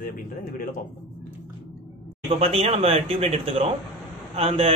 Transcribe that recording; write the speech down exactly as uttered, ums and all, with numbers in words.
அப்படின்றத இந்த வீடியோவில் பார்ப்போம். இப்போ பார்த்தீங்கன்னா நம்ம டியூப்லைட் எடுத்துக்கிறோம். அந்த